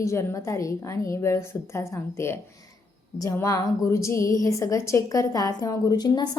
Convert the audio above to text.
जन्मतारीख आणि वेळसुद्धा सांगते. जेव्हा गुरुजी हे सगळं चेक करतात तेव्हा गुरुजींना.